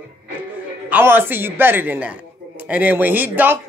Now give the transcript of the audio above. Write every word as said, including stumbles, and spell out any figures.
I wanna see you better than that. And then when he dunked